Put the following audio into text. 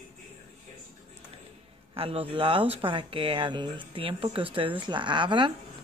A los lados para que al tiempo que ustedes la abran,